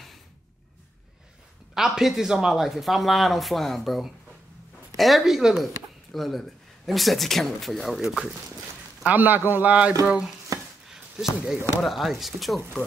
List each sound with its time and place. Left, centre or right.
1.8 s speech: centre
9.0 s speech: right
10.9 s a sound: centre
11.8 s speech: centre